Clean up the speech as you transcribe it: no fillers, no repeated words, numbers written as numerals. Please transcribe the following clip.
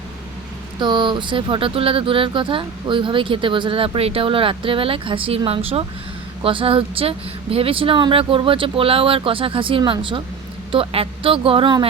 তো সে ফটো তোলা তো দূরের কথা, ওইভাবেই খেতে বসে। তারপরে এটা হলো রাত্রেবেলায় খাসির মাংস কষা হচ্ছে। ভেবেছিলাম আমরা করবো হচ্ছে পোলাও আর কষা খাসির মাংস। তো এত গরম।